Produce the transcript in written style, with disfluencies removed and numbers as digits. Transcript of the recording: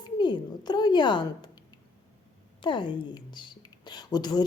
Жасміну, троянд та інші. У дворі.